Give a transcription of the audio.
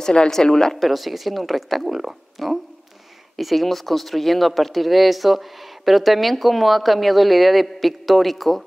Es el celular, pero sigue siendo un rectángulo, ¿no? Y seguimos construyendo a partir de eso, pero también cómo ha cambiado la idea de pictórico.